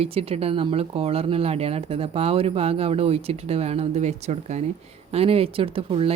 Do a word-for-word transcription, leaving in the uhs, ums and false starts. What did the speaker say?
ഒഴിച്ചിട്ടിട്ടാണ് നമ്മൾ കോളറിനുള്ള അടയാളം എടുത്തത്. അപ്പോൾ ആ ഒരു ഭാഗം അവിടെ ഒഴിച്ചിട്ടിട്ട് വേണം ഇത് വെച്ച് കൊടുക്കാൻ. അങ്ങനെ വെച്ച് കൊടുത്ത് ഫുള്ളായി.